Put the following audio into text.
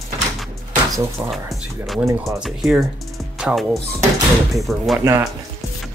So far. So you've got a linen closet here, towels, toilet paper, whatnot.